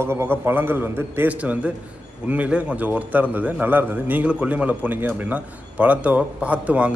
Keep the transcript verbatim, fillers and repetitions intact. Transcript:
போக போக பழங்கள் வந்து டேஸ்ட்டு வந்து உண்மையிலே கொஞ்சம் ஒர்த்தாக இருந்தது, நல்லா இருந்தது. நீங்களும் கொல்லிமலை போனீங்க அப்படின்னா பழத்தை பார்த்து வாங்க.